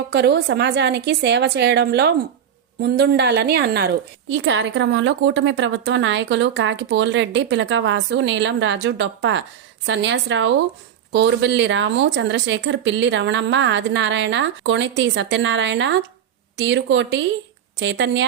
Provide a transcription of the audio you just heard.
ఒక్కరూ సమాజానికి సేవ చేయడంలో ముందుండాలని అన్నారు. ఈ కార్యక్రమంలో కూటమి ప్రభుత్వ నాయకులు కాకి పోల్రెడ్డి, పిలక వాసు, నీలం రాజు, డొప్ప సన్యాసరావు, కోరుబిల్లి రాము, చంద్రశేఖర్, పిల్లి రమణమ్మ, ఆదినారాయణ, కొణితి సత్యనారాయణ, తీరుకోటి చైతన్య.